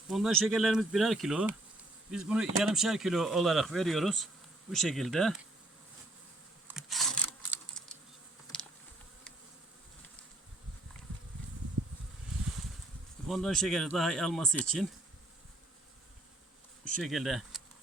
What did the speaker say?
Fondan şekerlerimiz birer kilo. Biz bunu yarımşar kilo olarak veriyoruz. Bu şekilde. Fondan şekeri daha iyi alması için bu şekilde.